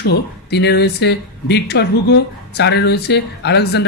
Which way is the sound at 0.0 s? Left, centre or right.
Left.